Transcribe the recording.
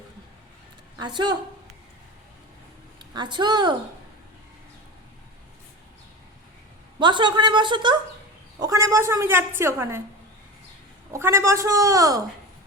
আছো আছো, বসো ওখানে, বসো তো ওখানে বসো, আমি যাচ্ছি ওখানে, ওখানে বসো।